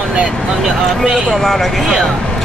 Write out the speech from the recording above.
On your I'm gonna look online when I get home.